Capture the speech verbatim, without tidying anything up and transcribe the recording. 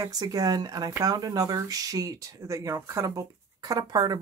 Again, and I found another sheet that, you know, cuttable, cut apart.